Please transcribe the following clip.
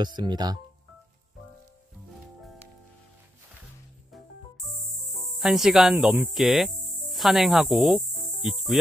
였습니다. 1시간 넘게 산행하고 있고요.